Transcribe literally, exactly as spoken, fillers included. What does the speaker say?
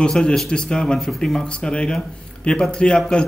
Social justice का एक सौ पचास मार्क्स का रहेगा। पेपर थ्री आपका।